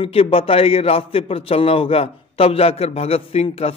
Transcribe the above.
उनके बताए गए रास्ते पर चलना होगा, तब जाकर भगत सिंह का।